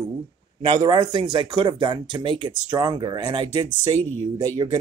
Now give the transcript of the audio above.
Now, there are things I could have done to make it stronger, and I did say to you that you're going